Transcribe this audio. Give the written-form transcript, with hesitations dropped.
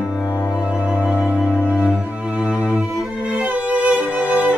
(no speech)